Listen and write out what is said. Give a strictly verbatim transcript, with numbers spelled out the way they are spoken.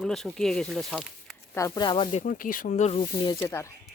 শুকিয়ে গেছিলো সব, তারপরে আবার দেখুন কি সুন্দর রূপ নিয়েছে তার।